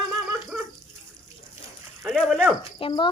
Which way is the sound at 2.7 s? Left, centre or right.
Left.